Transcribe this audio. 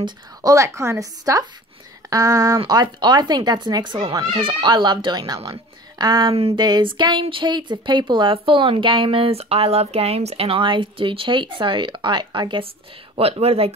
All that kind of stuff. I think that's an excellent one because I love doing that one. There's game cheats. If people are full-on gamers, I love games and I do cheat, so I guess, what do they